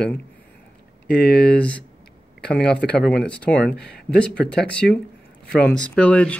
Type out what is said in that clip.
Is coming off the cover when it's torn. This protects you from spillage.